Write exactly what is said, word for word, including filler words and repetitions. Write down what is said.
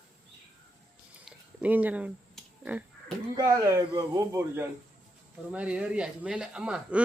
நீங்கள் சொல்லுங்க. இங்கால இப்போ போக போறீங்க. ஒரு மாதிரி ஏறியாச்சு மேலே அம்மா.